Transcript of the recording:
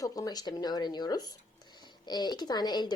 Toplama işlemini öğreniyoruz. İki tane eldiven.